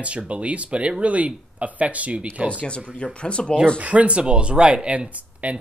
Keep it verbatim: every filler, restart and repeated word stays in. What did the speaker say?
Your beliefs, but it really affects you because Goes against your your principles. principles, right? And and.